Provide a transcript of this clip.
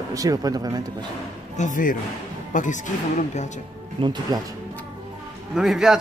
Sì, lo prendo veramente questo. Davvero? Ma che schifo, non mi piace. Non ti piace? Non mi piace.